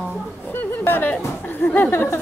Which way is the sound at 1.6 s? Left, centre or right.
Left.